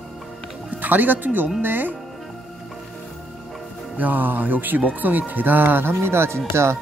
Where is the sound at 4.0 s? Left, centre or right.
Right.